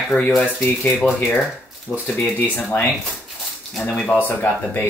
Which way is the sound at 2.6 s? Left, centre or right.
Left.